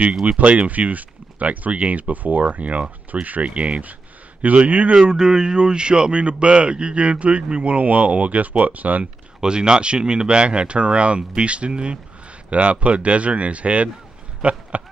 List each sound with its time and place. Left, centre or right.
0.2 s speech: right
4.4 s speech: right
4.9 s speech: right
9.4 s speech: right
14.4 s a sound: right